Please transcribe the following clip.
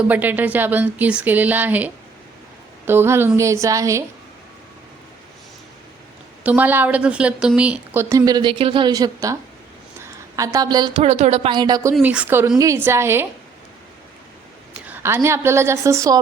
बटाट्याचा आपण किस केलेला आहे तो घालून घ्यायचा आहे. तुम्हाला आवडत असल्यास तुम्ही कोथिंबीर देखील घालू शकता. आता आपल्याला थोडं थोडं पाणी टाकून मिक्स करून घ्यायचं आहे आणि आपल्याला जास्त सॉफ्ट.